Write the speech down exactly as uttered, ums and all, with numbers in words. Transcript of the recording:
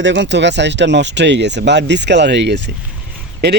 দেখুন থোকা সাইজটা নষ্ট হয়ে গেছে বা ডিসকালার হয়ে গেছে। এটা।